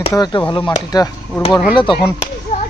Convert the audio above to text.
নিতে হবে একটা ভালো মাটিটা উর্বর হলে তখন।